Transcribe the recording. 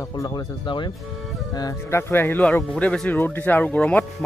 সকলো দেখাবলৈ চেষ্টা কৰিম। দেউতাক থৈ আহিলোঁ আৰু বহুতেই বেছি ৰ'দ দিছে আৰু গৰমত।